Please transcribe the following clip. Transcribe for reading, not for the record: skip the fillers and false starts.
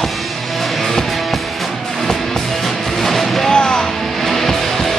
Yeah.